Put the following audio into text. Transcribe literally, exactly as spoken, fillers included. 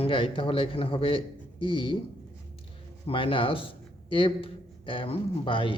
গাই তাহলে এখানে হবে E minus F M by.